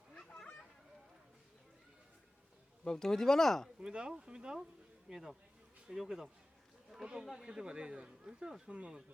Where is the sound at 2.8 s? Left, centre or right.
Centre.